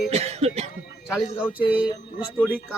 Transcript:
चाळीसगावचे ऊसतोडी.